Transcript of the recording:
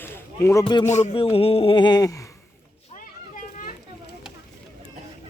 মুরব্বি মুরব্বি উহু।